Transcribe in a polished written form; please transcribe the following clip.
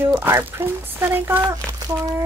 Two art prints that I got for